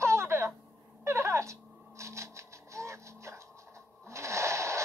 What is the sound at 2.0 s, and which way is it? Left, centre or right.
Music, right.